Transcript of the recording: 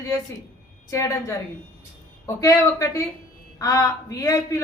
చేసి చేయడం జరిగింది. ఒకే ఒక్కటి ఆ విఐపీల.